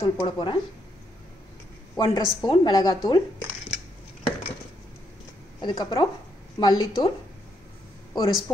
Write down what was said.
தூள் போட போகிறேன். 1.5 ஸ்பூன் மிளகாத்தூள், அதுக்கப்புறம் மல்லித்தூள் 1 ஸ்பூன்.